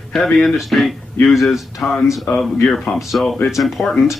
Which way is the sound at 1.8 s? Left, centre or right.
Centre.